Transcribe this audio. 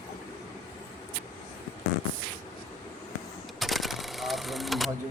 Brahma.